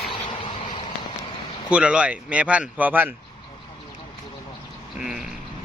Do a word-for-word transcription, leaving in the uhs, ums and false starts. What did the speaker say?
คู่ละร้อยแม่พันธุ์พ่อพันธุ์ อืม